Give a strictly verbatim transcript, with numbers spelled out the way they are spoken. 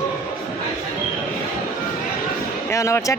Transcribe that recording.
এখন আবার চার।